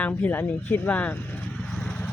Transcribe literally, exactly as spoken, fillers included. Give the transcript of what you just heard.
างพี้ละนี่คิดว่า